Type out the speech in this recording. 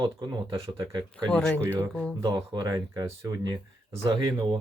Ну, те, що таке калічкою, було. Да, хвореньке, сьогодні загинуло.